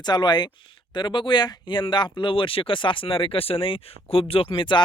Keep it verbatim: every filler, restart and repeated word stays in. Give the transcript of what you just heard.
चालू आहे. तर बघूया यंदा आपलं वर्ष कसं असणार आहे, कसं नाही. खूप जोखमीचं.